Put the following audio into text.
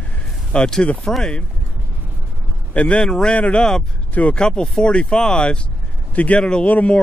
to the frame, and then ran it up to a couple 45s to get it a little more